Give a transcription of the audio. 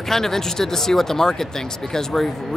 Kind of interested to see what the market thinks because we've